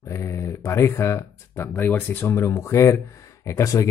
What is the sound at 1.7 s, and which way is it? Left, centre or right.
Speech, left.